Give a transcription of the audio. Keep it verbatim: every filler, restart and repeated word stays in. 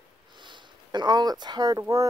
And all its hard work.